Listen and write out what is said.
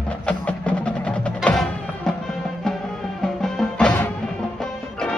(no speech)